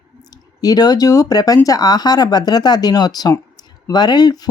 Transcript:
ఈరోజు ప్రపంచ ఆహార భద్రతా దినోత్సవం, వరల్డ్.